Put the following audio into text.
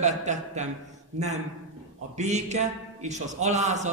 Tettem. Nem. A béke és az alázat.